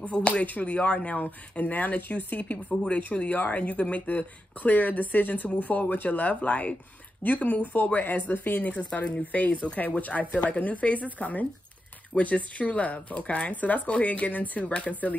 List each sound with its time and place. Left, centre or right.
0.0 s speech: left
1.6 s speech: left
4.1 s speech: left
8.5 s speech: left